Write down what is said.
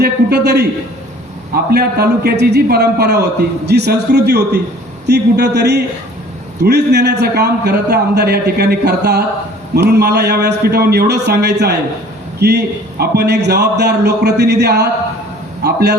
कुठंतरी आपल्या तालुक्याची जी परंपरा होती, जी संस्कृती होती, ती कुठंतरी धुळीस नेण्याचं काम करत आमदार या ठिकाणी करतात. म्हणून मला या व्यासपीठावरून एवढंच सांगायचं आहे की आपण एक जबाबदार लोकप्रतिनिधी आहात. आपल्याला.